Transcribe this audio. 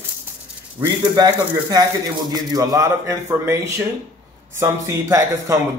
Read the back of your packet. It will give you a lot of information. Some seed packets come with